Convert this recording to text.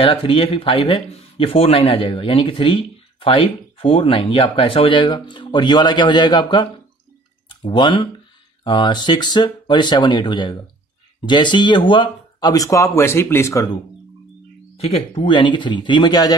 पहला 3 है, फिर 5 है, ये 4 9 आ जाएगा, यानी कि 3 5 4 9, ये आपका ऐसा हो जाएगा। और ये वाला क्या हो जाएगा आपका 1 6 और ये 7 8 हो जाएगा। जैसे ही ये हुआ, अब इसको आप वैसे ही प्लेस कर दो, ठीक है, 2 यानी कि 3, 3 में क्या आ जाएगा?